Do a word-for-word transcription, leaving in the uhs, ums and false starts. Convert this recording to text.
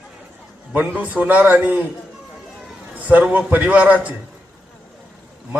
बंडू सोनार आणि सर्व परिवाराचे.